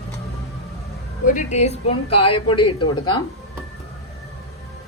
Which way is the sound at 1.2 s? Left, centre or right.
Left.